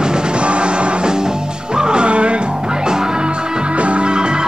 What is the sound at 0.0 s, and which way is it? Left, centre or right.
Music, right.